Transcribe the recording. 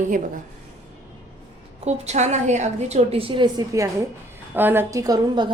हे बघा, खूप छान आहे, अगदी छोटीशी रेसिपी आहे, नक्की करून बघा.